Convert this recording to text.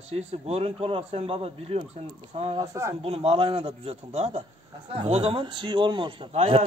Şeysi görüntü olarak sen baba biliyorum sen sana kalsa sen bunu malayla da düzeltin daha da. O zaman şey olmuyor işte. Kaya.